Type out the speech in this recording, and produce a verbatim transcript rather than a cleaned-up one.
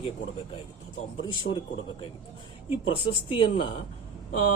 ಕೊಡಬೇಕಾಗಿತ್ತು ಅಥವಾ ಅಂಬರೀಷ್ ಅವ್ರಿಗೆ ಕೊಡಬೇಕಾಗಿತ್ತು. ಈ ಪ್ರಶಸ್ತಿಯನ್ನು.